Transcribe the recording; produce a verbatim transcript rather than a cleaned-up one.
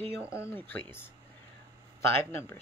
Video only, please. Five numbers.